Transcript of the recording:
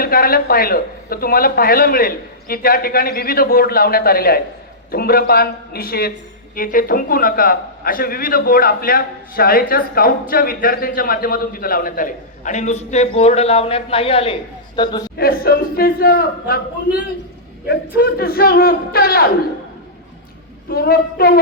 कार्यालयात पाहिलं तर तुम्हाला पाहायला मिळेल की त्या ठिकाणी विविध बोर्ड लावण्यात आलेले आहेत. धूम्रपान निषेध, येथे थुंकू नका, असे विविध बोर्ड आपल्या शाळेच्या स्काउटच्या विद्यार्थ्यांच्या माध्यमातून तिथे लावण्यात आले. आणि नुसते बोर्ड लावण्यात नाही आले तर या संस्थेचं बापूंनी एक छोटस रोपटं लावलं. तो रोपटं.